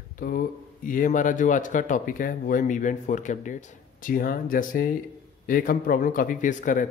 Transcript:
तो ये हमारा जो आज का टॉपिक है वो है Mi Band 4 के अपडेट्स। जी हाँ, जैसे एक हम प्रॉब्लम काफ़ी फेस कर रहे